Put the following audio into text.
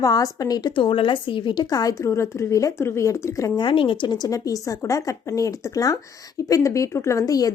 Wash பண்ணிவிட்டு தோலெல்லாம் சீவிட்டு காய் துருவுற துருவியில் துருவி எடுத்துருக்குறேங்க. நீங்கள் சின்ன சின்ன பீஸாக கூட கட் பண்ணி எடுத்துக்கலாம். இப்போ இந்த பீட்ரூட்டில் வந்து